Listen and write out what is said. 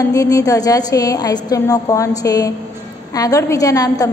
મંદિરની ધજા છે, આઈસ્ક્રીમનો કોન છે. આગળ બીજા નામ તમે.